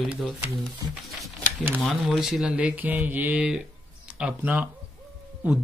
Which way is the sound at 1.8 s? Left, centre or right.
Centre.